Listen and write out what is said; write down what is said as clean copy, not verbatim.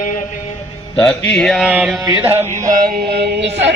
Tatiyampi dhammaṃ